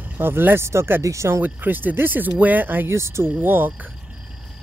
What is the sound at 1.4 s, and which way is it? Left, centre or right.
Speech, right.